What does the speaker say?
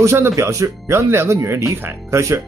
友善的表示让那两个女人离开。可是。